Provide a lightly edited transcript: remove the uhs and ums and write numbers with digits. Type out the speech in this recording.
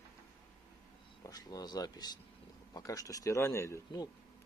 Пошла запись. Пока что стирание идет. Ну,